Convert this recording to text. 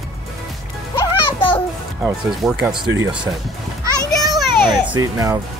They have those. Oh, it says workout studio set. I knew it! All right, see, now.